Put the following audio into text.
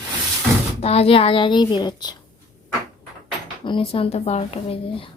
তা আজ আগে আগেই বেরোচ্ছে, উনি তো 12টা বেজে।